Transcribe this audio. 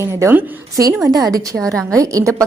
அப்படின்னதும் சீனு வந்து அதிர்ச்சி ஆகிறாங்க. இந்த